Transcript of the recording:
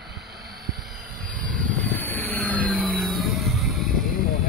(no speech)